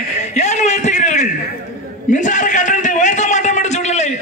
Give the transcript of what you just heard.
ஏன் உயர்த்துகிறீர்கள்? மின்சார கட்டணத்தை உயர்த்த மாட்டோம் என்று சொல்லலை.